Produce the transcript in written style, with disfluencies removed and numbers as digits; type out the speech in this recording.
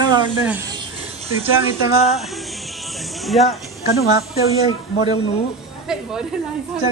Ting ciang i tanga ya ka nungak teu ye model nu. Ciang.